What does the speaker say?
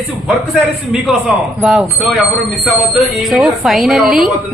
Work saris మీకోసం. So ఎవరు miss అవ్వద్దు ఈ So, video. Finally.